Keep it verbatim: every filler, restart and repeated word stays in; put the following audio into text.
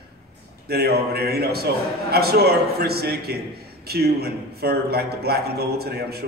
There they are over there, you know. So I'm sure Fritzik and Q and Ferg like the black and gold today, I'm sure.